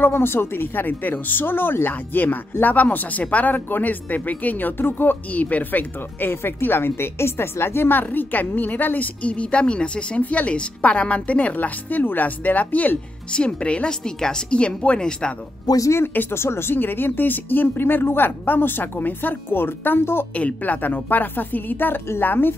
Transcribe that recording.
Lo vamos a utilizar entero, solo la yema. La vamos a separar con este pequeño truco y perfecto. Efectivamente, esta es la yema rica en minerales y vitaminas esenciales para mantener las células de la piel siempre elásticas y en buen estado. Pues bien, estos son los ingredientes y en primer lugar vamos a comenzar cortando el plátano para facilitar la mezcla.